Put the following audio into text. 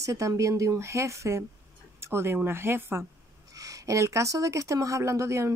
También de un jefe o de una jefa. En el caso de que estemos hablando de